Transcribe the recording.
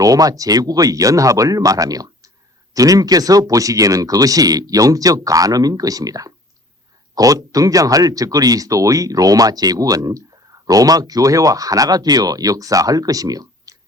로마 제국의 연합을 말하며 주님께서 보시기에는 그것이 영적 간음인 것입니다. 곧 등장할 적그리스도의 로마 제국은 로마 교회와 하나가 되어 역사할 것이며,